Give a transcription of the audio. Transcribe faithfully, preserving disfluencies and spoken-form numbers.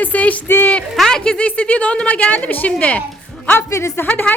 Seçti. Herkese istediği dondurma geldi mi şimdi? Aferin size. Hadi.